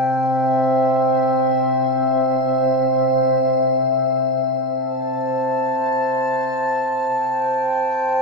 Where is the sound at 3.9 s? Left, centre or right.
Left.